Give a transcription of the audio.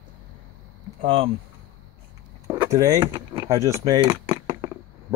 Today I just made.